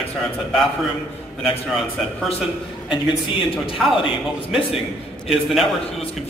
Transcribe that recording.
Next neuron said bathroom, the next neuron said person, and you can see in totality what was missing is the network was confused.